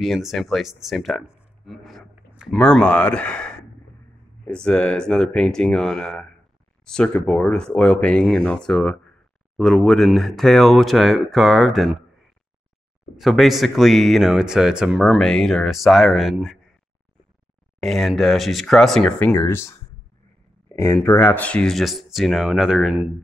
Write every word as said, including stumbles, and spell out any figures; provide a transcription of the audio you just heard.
Be in the same place at the same time. Mermod is, uh, is another painting on a circuit board with oil painting and also a little wooden tail which I carved. And so basically, you know, it's a, it's a mermaid or a siren, and uh, she's crossing her fingers, and perhaps she's just, you know, another in